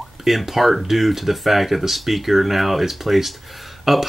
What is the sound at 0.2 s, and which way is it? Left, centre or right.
Speech, centre.